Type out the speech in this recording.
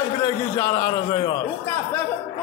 Aqui de Araras aí, ó. O café.